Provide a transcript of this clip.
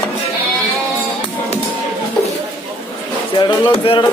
চেয়ারটা।